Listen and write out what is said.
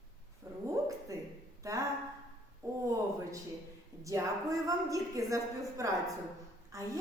Фрукти та овочі. Дякую вам, дітки, за співпрацю. А я